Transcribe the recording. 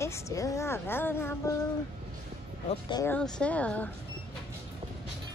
They still got Valentine balloon. Hope they on sale.